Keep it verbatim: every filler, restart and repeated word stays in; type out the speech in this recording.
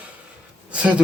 Все.